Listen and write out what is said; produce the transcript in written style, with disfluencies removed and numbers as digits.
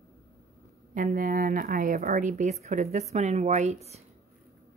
And then I have already base coated this one in white.